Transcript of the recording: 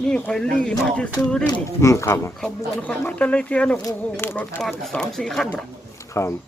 นี่ข่อยลี่มาซื่อๆได้นี่ อืมครับ ขบวนข่อยมาแต่เลยเทียนโอ้โหรถบัสสามสี่คันบ่ ครับ